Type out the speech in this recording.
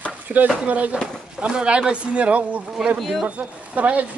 छिटो आइज, तिमीहरू आइज। हाम्रो राई भाइ सिनियर हो, उसलाई पनि दिनुपर्छ। ल भाइ।